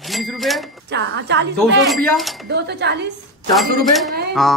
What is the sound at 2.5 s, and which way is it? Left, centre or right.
Speech, right.